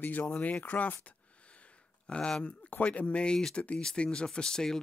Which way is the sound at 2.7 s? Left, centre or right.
Left.